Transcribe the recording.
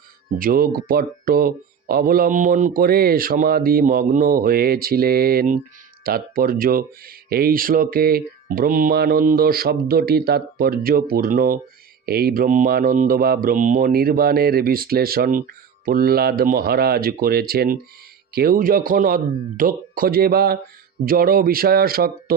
যোগপট্ট অবলম্বন করে সমাধিমগ্ন হয়েছিলেন। তাৎপর্য: এই শ্লোকে ব্রহ্মানন্দ শব্দটি তাৎপর্যপূর্ণ। এই ব্রহ্মানন্দ বা ব্রহ্ম নির্বাণের বিশ্লেষণ প্রহ্লাদ মহারাজ করেছেন। কেউ যখন অধ্যক্ষজে বা জড় বিষয়াসক্ত।